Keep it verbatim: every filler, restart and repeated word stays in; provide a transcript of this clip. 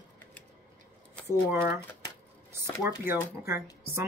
For Scorpio, okay. Some.